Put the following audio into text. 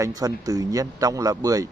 Thành phần tự nhiên trong lá bưởi.